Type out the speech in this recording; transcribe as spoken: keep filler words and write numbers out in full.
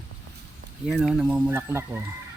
Ayan oh, namumulaklak oh.